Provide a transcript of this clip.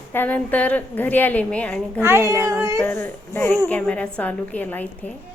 त्यानंतर घरी आले मी आणि घरी आल्यानंतर डायरेक्ट कॅमेरा चालू केला इथे.